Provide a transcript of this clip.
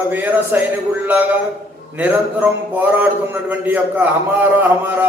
వీర సైనికుడిలాగా నిరంతరం పోరాడుతున్నటువంటి యొక్క హమారా హమారా.